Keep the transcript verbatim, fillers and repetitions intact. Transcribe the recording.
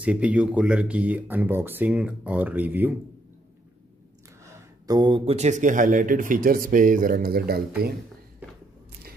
C P U cooler की unboxing और review. तो कुछ इसके हाईलाइटेड फीचर्स पे ज़रा नज़र डालते हैं।